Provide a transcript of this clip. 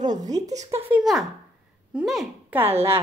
Αφροδίτη Σκαφιδά. Ναι, καλά.